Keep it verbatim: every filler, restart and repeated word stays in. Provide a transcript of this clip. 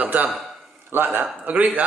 I'm done. Like that. I'm gonna eat that.